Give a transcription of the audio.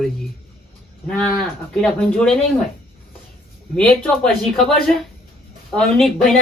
ના, અકીલા ભાઈ જોડે નહીં હોય. મેં ચો પછી ખબર છે, અવનિક ભાઈ.